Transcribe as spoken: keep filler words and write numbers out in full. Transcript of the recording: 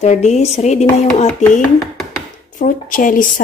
After this, ready na yung ating fruit jelly.